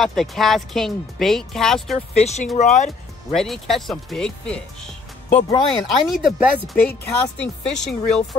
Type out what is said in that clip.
Got the KastKing Baitcaster fishing rod, ready to catch some big fish. But Brian, I need the best bait casting fishing reel for